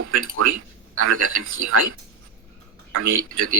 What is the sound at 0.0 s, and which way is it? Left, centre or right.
A man's voice, right.